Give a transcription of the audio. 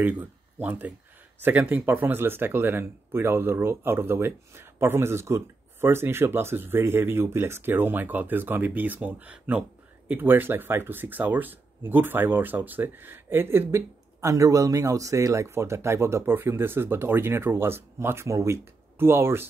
Very good. One thing. Second thing, performance, let's tackle that and put it out of the way. Performance is good. First initial blast is very heavy. You'll be like scared, oh my god, this is gonna be beast mode. No, it wears like 5 to 6 hours. Good 5 hours, I would say. It's a bit underwhelming, I would say, like for the type of the perfume this is, but the originator was much more weak. 2 hours.